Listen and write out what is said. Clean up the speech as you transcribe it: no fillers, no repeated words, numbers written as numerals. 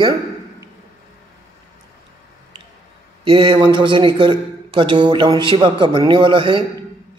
ये है 1000 एकड़ का जो टाउनशिप आपका बनने वाला है।